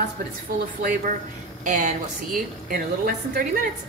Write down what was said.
But it's full of flavor, and we'll see you in a little less than 30 minutes.